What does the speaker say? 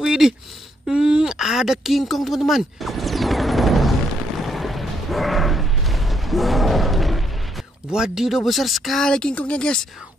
Widih, ada King Kong teman-teman. Waduh, udah besar sekali King Kongnya guys.